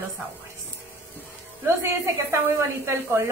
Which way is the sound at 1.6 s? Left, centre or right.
Right.